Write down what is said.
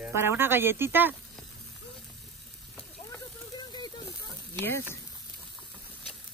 Para una galletita. Yes.